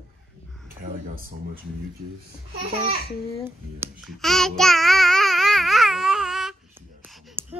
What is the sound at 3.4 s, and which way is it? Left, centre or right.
Child singing, centre.